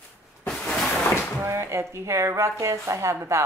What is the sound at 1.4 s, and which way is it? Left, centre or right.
Speech, right.